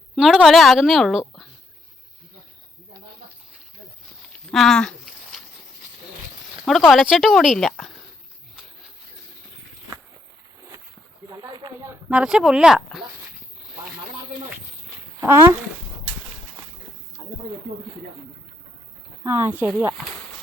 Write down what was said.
ഇങ്ങോട്ട് കൊല ആകുന്നേ ഉള്ളൂ. ആ, ഇങ്ങോട്ട് കൊലച്ചിട്ട് കൂടിയില്ല. നിറച്ച് പുല്ല. ആ ആ ശരിയാ.